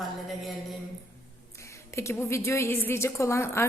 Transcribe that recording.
Hallere geldim. Peki bu videoyu izleyecek olan